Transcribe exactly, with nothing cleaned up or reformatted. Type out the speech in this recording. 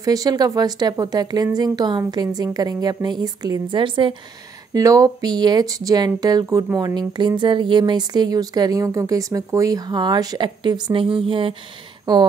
Facial का first step होता है क्लिनजिंग, तो हम क्लिनजिंग करेंगे अपने इस क्लिनज़र से। Low P H gentle good morning cleanser. ये मैं इसलिए यूज़ कर रही हूँ क्योंकि इसमें कोई हार्श एक्टिव्स नहीं है। और।